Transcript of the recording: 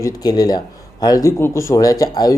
केलेल्या हळदी कुंकू सोहळ्याच्या.